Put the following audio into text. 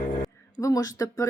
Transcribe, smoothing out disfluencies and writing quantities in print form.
Ви можете.